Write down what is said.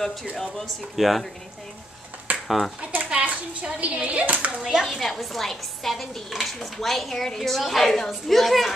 Up to your elbow so you can wear under anything. Huh. At the fashion show today, there was a lady that was like 70 and she was white-haired and she had those gloves on.